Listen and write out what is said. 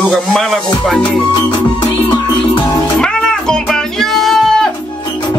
Mal accompagné. Mal accompagné.